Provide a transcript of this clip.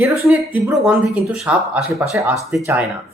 কেরোসিনের তীব্র গন্ধে কিন্তু সাপ আশেপাশে আসতে চায় না।